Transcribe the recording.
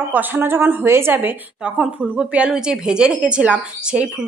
কষানো যখন হয়ে যাবে তখন ফুলকপি আলু যে ভেজে রেখেছিলাম সেই ফুল।